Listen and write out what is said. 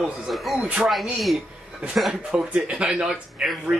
It's like, ooh, try me! And then I poked it and I knocked every